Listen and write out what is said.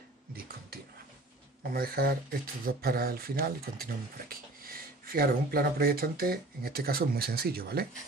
Discontinua. Vamos a dejar estos dos para el final y continuamos por aquí. Fijaros, un plano proyectante en este caso es muy sencillo, ¿vale?